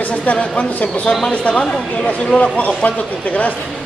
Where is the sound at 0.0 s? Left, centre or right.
Left.